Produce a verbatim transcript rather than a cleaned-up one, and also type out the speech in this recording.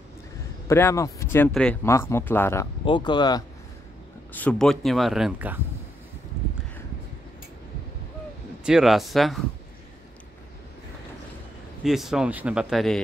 Прямо в центре Махмутлара, около субботнего рынка. Терраса. Есть солнечная батарея.